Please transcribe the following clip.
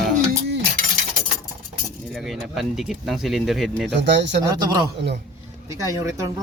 Nilagay na pandikit ng cylinder head nito. Saan tayo, saan Ano to, bro? Ano? Teka, yung return, bro.